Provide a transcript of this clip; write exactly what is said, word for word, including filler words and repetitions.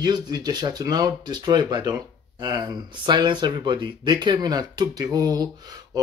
Used Ijesha to now destroy Ibadan and silence everybody. They came in and took the whole.